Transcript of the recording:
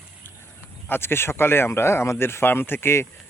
আজকে সকালে আমরা আমাদের ফার্ম থেকে